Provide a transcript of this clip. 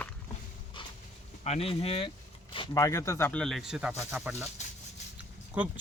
आणि हे बागेतच आपल्याला एक सीताफळ सापडलं. खूप.